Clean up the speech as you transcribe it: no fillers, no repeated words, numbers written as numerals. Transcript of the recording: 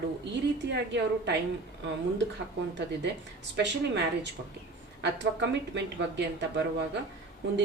ಈ ರೀತಿಯಾಗಿ ಅವರು ಟೈಮ್ ಮುಂದಕ್ಕೆ ಹಾಕುವಂಥದ್ದಿದೆ. ಸ್ಪೆಷಲಿ ಮ್ಯಾರೇಜ್ ಬಗ್ಗೆ ಅಥವಾ ಕಮಿಟ್ಮೆಂಟ್ ಬಗ್ಗೆ ಅಂತ ಬರುವಾಗ ಮುಂದಿನ.